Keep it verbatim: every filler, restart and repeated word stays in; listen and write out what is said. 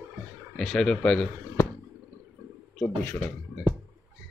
এই শাড়িটার প্রাইস চব্বিশশো টাকা। দেখেন।